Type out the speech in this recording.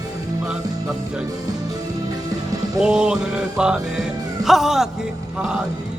만 남자인지 오늘 밤에 하기 하리.